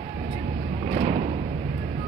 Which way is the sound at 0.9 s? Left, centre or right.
Right.